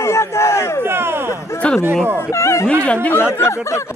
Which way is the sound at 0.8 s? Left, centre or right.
Right.